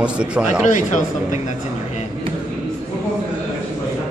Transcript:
Wants to try I can already tell something that's in your hand.